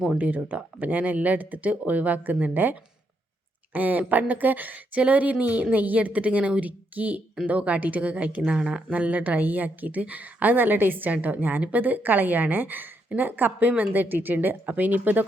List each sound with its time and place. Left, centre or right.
0.1 s a woman's voice: right
8.5 s speech: right
8.9 s a woman's voice: right